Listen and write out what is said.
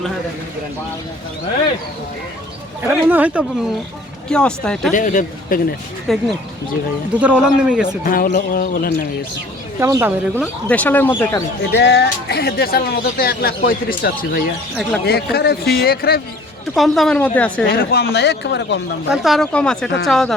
এটা মনে হয় তো কি অবস্থা এটা? এটা প্রেগনেন্ট। প্রেগনেন্ট। জি ভাইয়া। দুধের ওলান নেমে গেছে তো। হ্যাঁ, ওলান নেমে গেছে। কেমন দামের এগুলো দেশালের মধ্যে কেন? এটা দেশালের মধ্যে তো 1,35,000 চাচ্ছি ভাইয়া। 1 লাখ। এখানে ফি এখানে। একটু কম দামের মধ্যে আছে এটা। কম না, একেবারে কম দাম। তাহলে তো আরো কম আছে, এটা চাওয়া দাম।